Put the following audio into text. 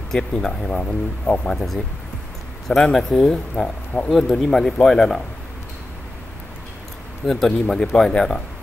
Get ນີ້ເນາະ ເຫັນບໍ່ ມັນອອກມາຈັ່ງຊີ້. ສະນັ້ນນະຄືເນາະ ເຮົາເອີ້ນຕົວນີ້ມາຮຽບຮ້ອຍແລ້ວເນາະ ເອີ້ນຕົວນີ້ມາຮຽບຮ້ອຍແລ້ວເນາະ.